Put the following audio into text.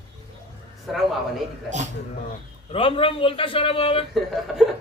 શરમ આવે નહીં દીકરા? રોમ રોમ બોલતા શરમ આવે.